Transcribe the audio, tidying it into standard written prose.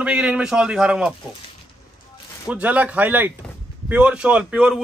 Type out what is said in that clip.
रुपए की रेंज में शॉल दिखा रहा हूँ आपको, कुछ झलक highlight, pure shawl, pure.